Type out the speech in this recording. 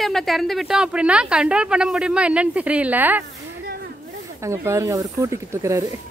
டைம்ல திறந்து விட்டோம் அப்படின்னா கண்ட்ரோல் பண்ண முடியுமா என்னன்னு தெரியல. அங்க பாருங்க, அவர் கூட்டிக்கிட்டு இருக்கிறாரு.